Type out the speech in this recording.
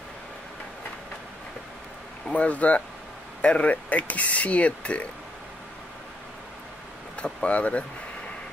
Mazda RX-7. Está padre.